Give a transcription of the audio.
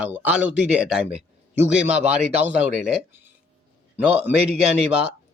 ကိုအားလုံးသိတဲ့အတိုင်းပဲ UK မှာဘာတွေတောင်းဆိုတယ်လဲနော်အမေရိကန်တွေပါ။